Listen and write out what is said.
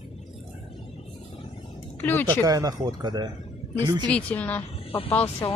Ключик. Вот такая находка, да. Действительно, попался.